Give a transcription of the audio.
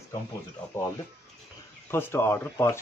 Composite of all the first order partial.